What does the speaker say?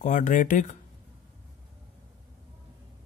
Quadratic.